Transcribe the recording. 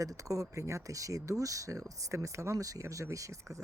Додатково прийняти ще й душ з тими словами, що я вже вище сказала.